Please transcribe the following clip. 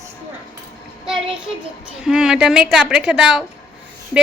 না, রেখে দিচ্ছি। এটা মেকআপ, রেখে দাও।